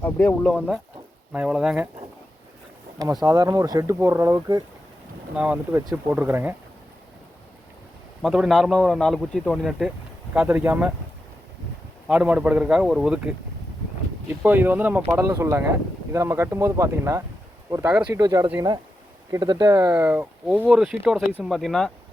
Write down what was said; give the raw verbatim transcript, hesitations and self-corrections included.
அப்படியே உள்ளே வந்தேன் நான் இவ்வளோ தாங்க. நம்ம சாதாரணமாக ஒரு ஷெட்டு போடுற அளவுக்கு நான் வந்துட்டு வச்சு போட்டிருக்கிறேங்க. மற்றபடி நார்மலாக ஒரு நாலு குச்சி தோண்டி நட்டு காற்றடிக்காமல் ஆடு மாடு படுக்கிறதுக்காக ஒரு ஒதுக்கு. இப்போ இது வந்து நம்ம படல்னு சொல்லாங்க. இதை நம்ம கட்டும்போது பார்த்திங்கன்னா ஒரு தகர ஷீட்டு வச்சு அடைச்சிங்கன்னா கிட்டத்தட்ட ஒவ்வொரு ஷீட்டோட சைஸும் பார்த்திங்கன்னா.